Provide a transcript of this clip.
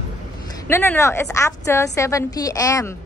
No, no, no, it's after 7 p.m.